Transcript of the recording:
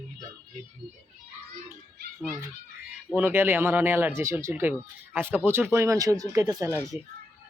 কোনো গেলে আমার অনেক অ্যালার্জি, শরীর চুলকাইব। আজকে প্রচুর পরিমাণ শরীর চুলকাইতেছে, অ্যালার্জি।